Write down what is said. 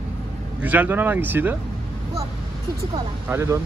Güzel dönen hangisiydi? Bu küçük olan. Hadi dön.